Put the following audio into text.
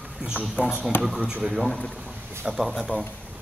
Je pense qu'on peut clôturer l'urne. Ah, pardon.